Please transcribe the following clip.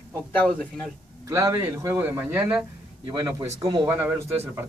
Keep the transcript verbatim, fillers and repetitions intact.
Octavos de final. Clave el juego de mañana. Y bueno, pues, ¿cómo van a ver ustedes el partido?